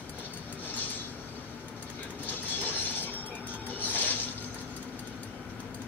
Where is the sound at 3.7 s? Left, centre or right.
Left.